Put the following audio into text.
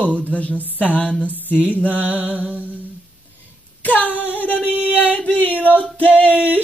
Odvažno sam nosila. Kada mi je bilo teško.